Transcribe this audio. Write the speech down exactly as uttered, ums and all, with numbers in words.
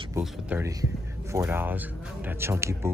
Boots for thirty-four dollars. That chunky boot.